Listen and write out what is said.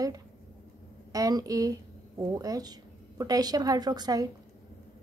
NaOH, potassium hydroxide.